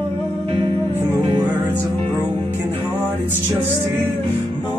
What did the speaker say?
In the words of a broken heart, it's just emotion.